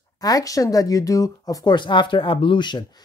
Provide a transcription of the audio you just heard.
Action that you do, of course, after ablution.